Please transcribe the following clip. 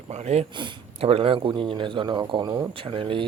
ပါတယ်။တစ်ဖက်တစ်လမ်းကူညီနေတယ်ဆိုတော့အကုန်လုံး channel လေး။